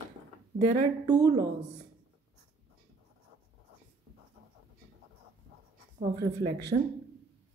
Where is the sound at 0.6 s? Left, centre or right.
Right.